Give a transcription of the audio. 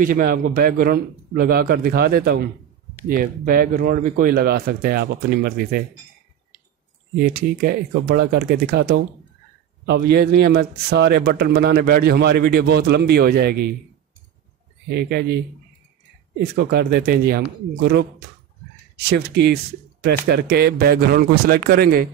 पीछे मैं आपको बैकग्राउंड लगा कर दिखा देता हूँ। ये बैकग्राउंड भी कोई लगा सकते हैं आप अपनी मर्ज़ी से। ये ठीक है, इसको बड़ा करके दिखाता हूँ। अब ये नहीं है मैं सारे बटन बनाने बैठ जाऊँ, हमारी वीडियो बहुत लंबी हो जाएगी। ठीक है जी, इसको कर देते हैं जी हम ग्रुप, शिफ्ट की प्रेस करके बैकग्राउंड को सिलेक्ट करेंगे।